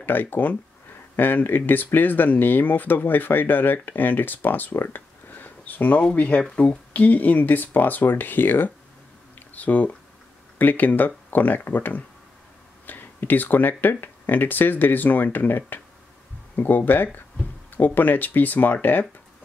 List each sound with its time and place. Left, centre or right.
0.0 s speech: left
4.7 s a sound: left
6.0 s speech: left